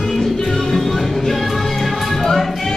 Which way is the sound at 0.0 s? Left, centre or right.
Centre.